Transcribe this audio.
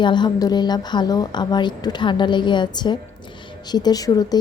আলহামদুলিল্লাহ ভালো। আমার একটু ঠান্ডা লেগে আছে। শীতের শুরুতেই।